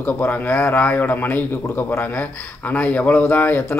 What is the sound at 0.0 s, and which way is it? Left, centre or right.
A man's voice, left.